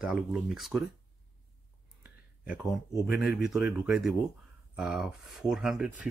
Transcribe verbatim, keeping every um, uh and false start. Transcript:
আলুগুলো মিক্স করে এখন ওভেনের ভিতরে ঢুকাই দেব ফোর হান্ড্রেড।